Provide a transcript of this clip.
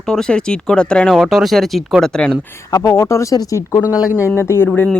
ഓട്ടോറിക്ഷയുടെ cheat code എത്രയാണ്, ഓട്ടോറിക്ഷയുടെ cheat code എത്രയാണെന്ന്. അപ്പോൾ ഓട്ടോറിക്ഷയുടെ ചീറ്റ് കോഡുകളൊക്കെ ഞാൻ ഇന്നത്തെ ഈ ഒരു വീഡിയോയിൽ.